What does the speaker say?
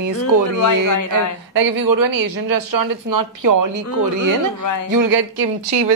Korean. Right. And, like if you go to an Asian restaurant, it's not purely Korean. Right. You'll get kimchi with